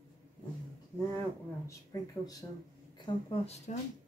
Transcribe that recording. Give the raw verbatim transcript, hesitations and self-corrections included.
And now we'll sprinkle some compost on.